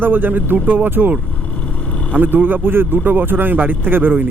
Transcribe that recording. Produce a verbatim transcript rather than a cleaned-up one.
বলছি, আমি দুটো বছর, আমি দুর্গা পুজোয় দুটো বছর আমি বাড়ির থেকে বেরোইনি।